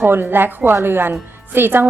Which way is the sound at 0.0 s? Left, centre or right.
Right.